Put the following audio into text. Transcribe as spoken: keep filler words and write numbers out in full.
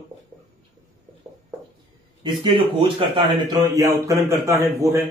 इसके जो खोज करता है मित्रों या उत्खनन करता है वो है।